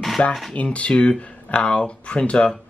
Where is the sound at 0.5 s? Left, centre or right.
Left.